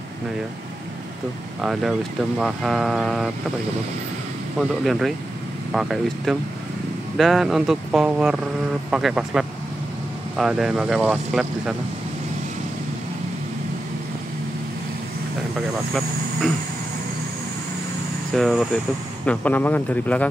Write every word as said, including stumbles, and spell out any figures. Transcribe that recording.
Nah ya, tuh ada Wisdom A H berapa ya, lupa. Untuk Lianre pakai Wisdom, dan untuk power pakai Paslab. Ada yang pakai Paslab di sana. Ada yang pakai Paslab. Seperti itu. Nah, penampakan dari belakang.